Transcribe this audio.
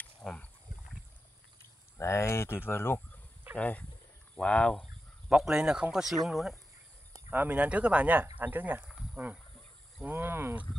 Đây, tuyệt vời luôn. Đây, wow, bóc lên là không có xương luôn đấy. À, mình ăn trước các bạn nha, ăn trước nha.